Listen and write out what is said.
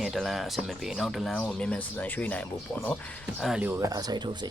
တလမ်းအဆင်မပြေနောက်တလမ်းကိုမြန်မြန်ဆန်ဆန်ရွှေ့နိုင်ဖို့ပေါ့နော်အဲ့ဒါလေးကိုပဲအားစိုက်ထုတ်စေ။